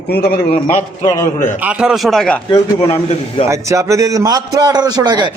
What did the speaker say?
কোনো দামে দেবো না, মাত্র 1800 টাকা। 1800 টাকা। কেউ দিব না, আমি তো দিচ্ছি। আচ্ছা, আপনি দিয়ে দিচ্ছেন মাত্র 1800 টাকায়।